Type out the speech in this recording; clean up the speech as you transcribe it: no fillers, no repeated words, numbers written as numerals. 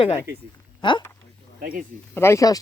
জায়গায়? হ্যাঁ, রাইখা।